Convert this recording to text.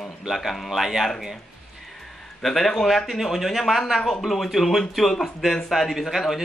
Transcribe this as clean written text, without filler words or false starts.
Belakang layar ya. Dan tadi aku ngeliatin nih Onyonya mana kok belum muncul-muncul pas dance tadi. Biasa kan Onyo.